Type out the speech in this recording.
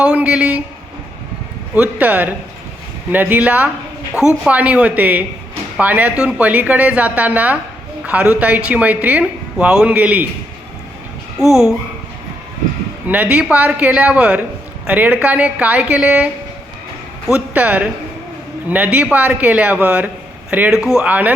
वाहून गेली? उत्तर, नदीला खूप पाणी होते. पाण्यातून पलीकडे जाताना खारुताईची मैत्रीण वाहून गेली. उ, नदी पार केल्यावर रेडकाने काय केले? उत्तर, नदी पार केल्यावर रेडकू आनंद.